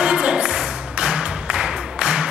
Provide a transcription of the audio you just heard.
Bizeps.